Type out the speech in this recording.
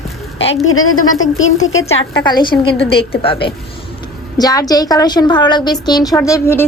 এক ভিডিওতে তোমরা 3 থেকে 4টা কালেকশন কিন্তু দেখতে পাবে। যার যেই কালেকশন ভালো লাগবে স্ক্রিনশট দিয়ে ভিডিও।